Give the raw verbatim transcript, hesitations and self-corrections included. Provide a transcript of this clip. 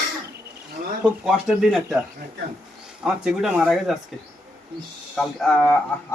খুব কষ্টের দিন একটা। আমার চেকুটা মারা গেছে আজকে, কাল।